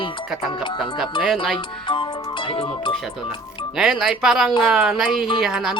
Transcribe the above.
Katanggap-tanggap. Ngayon ay umupo siya doon na. Ngayon ay parang nahihiya na.